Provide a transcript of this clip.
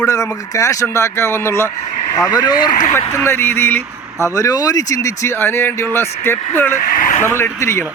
നമുക്ക് ക്യാഷ് ഉണ്ടാക്കാമെന്നുള്ള അവരവർക്ക് പറ്റുന്ന രീതിയിൽ അവരവർ ചിന്തിച്ച് അതിനുവേണ്ടിയുള്ള സ്റ്റെപ്പുകൾ നമ്മൾ എടുത്തിരിക്കണം.